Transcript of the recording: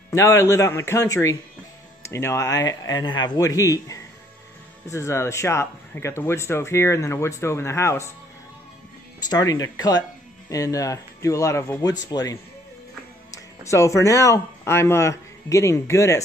Now that I live out in the country, you know, I have wood heat. This is the shop. I got the wood stove here and then a wood stove in the house. I'm starting to cut and do a lot of wood splitting. So for now, I'm getting good at